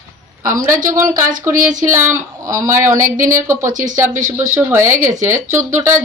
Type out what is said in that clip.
আমরা যখন কাজ করিয়েছিলাম, আমার অনেক দিনের 25-26 বছর হয়ে গেছে, 14টা।